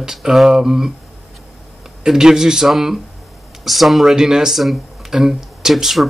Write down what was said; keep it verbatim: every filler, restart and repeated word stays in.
Um, it gives you some some readiness and, and tips for.